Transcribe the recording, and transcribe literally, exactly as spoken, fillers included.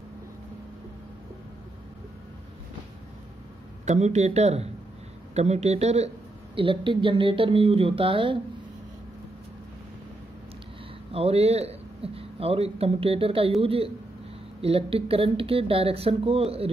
Commutator commutator electric generator में use होता है और ये और कम्यूटेटर का use electric current के डायरेक्शन को।